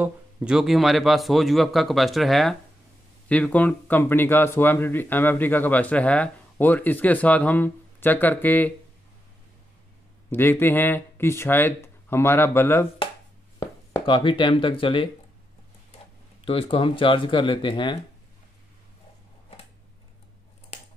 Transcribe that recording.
जो कि हमारे पास 100 UF का कैपेसिटर है, सिविकॉन कंपनी का 100 MFD का कैपेसिटर है। और इसके साथ हम चेक करके देखते हैं कि शायद हमारा बल्ब काफ़ी टाइम तक चले। तो इसको हम चार्ज कर लेते हैं।